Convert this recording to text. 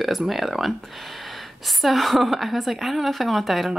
As my other one. So I was like, I don't know if I want that. I don't know.